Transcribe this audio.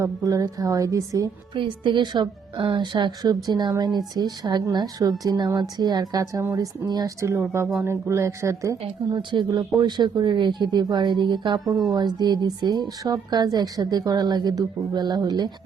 সবগুলোরে খাওয়াই দিছি। ফ্রিজ থেকে সব শাক সবজি নামাই নিচ্ছি, শাক না সবজি নামাচ্ছি। আর কাঁচামরিচ নিয়ে আসছিল ওর বাবা অনেকগুলো একসাথে। এখন হচ্ছে এগুলো পরিষ্কার করে রেখে দিব। আর এদিকে কাপড় ওয়াশ দিয়ে দিছি। সব কাজ একসাথে করা লাগে দুপুরবেলা হইলে।